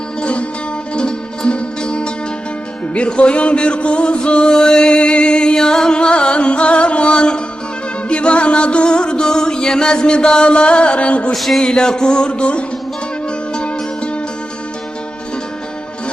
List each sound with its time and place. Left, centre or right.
0.2 s music: left
11.3 s music: centre
11.6 s music: centre